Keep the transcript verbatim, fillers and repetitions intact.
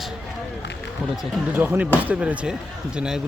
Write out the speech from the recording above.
করেছে, কিন্তু যখনই বুঝতে পেরেছে যে না এগুলো।